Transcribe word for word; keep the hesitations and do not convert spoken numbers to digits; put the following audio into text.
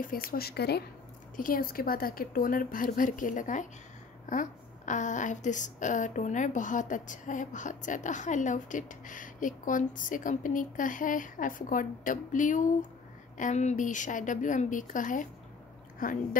Face wash करें, ठीक है। उसके बाद आके टोनर भर भर के लगाएं। हाँ, I have this toner, बहुत अच्छा है, बहुत ज़्यादा, I loved it. ये कौन से कंपनी का है, I forgot, W M B शायद, W M B का है, हाँ।